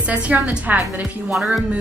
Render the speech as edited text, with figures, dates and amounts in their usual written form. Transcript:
It says here on the tag that if you want to remove